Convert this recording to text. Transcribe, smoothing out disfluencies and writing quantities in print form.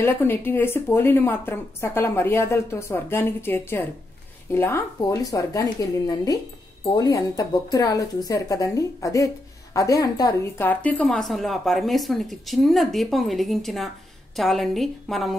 నేలకు నెట్టివేసి పోలిని మాత్రం సకల మర్యాదలతో స్వర్గానికి చేర్చారు. ఇలా పోలి స్వర్గానికి వెళ్ళిందండి. పోలి ఎంత భక్తురాలో చూశారు కదండి. అదే అంటారు, ఈ కార్తీక మాసంలో ఆ పరమేశ్వరునికి చిన్న దీపం వెలిగించినా చాలండి, మనము.